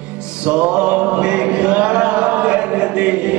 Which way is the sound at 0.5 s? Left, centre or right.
Right.